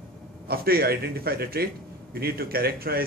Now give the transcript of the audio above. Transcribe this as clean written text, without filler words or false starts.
After you identify the trait, you need to characterize